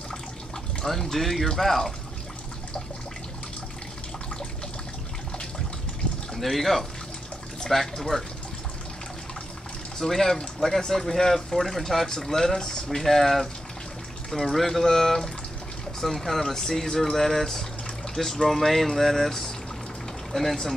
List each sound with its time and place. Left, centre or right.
0.8 s speech: centre
6.4 s speech: centre
8.1 s speech: left
9.9 s speech: centre
13.0 s speech: centre